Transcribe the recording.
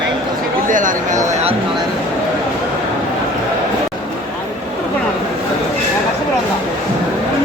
இல்லை, எல்லாருமே யாரும் 4000.